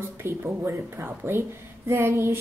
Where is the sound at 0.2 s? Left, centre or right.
Right.